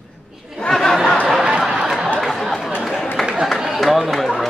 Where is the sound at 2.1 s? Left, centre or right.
Centre.